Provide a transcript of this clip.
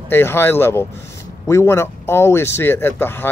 A high level. We want to always see it at the high.